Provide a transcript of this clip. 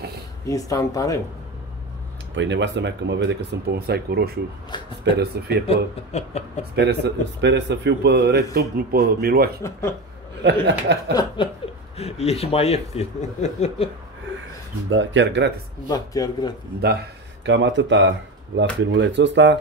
Instantaneu. Păi nevastă mea, că mă vede că sunt pe un site cu roșu, speră să fie pe... Speră să fiu pe RedTube, nu pe Milwaukee. Ești mai ieftin. Da, chiar gratis. Da, chiar gratis. Da, cam atâta la filmulețul ăsta.